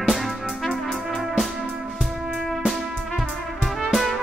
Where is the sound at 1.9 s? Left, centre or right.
Centre.